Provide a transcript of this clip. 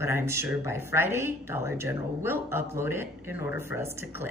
But I'm sure by Friday, Dollar General will upload it in order for us to click.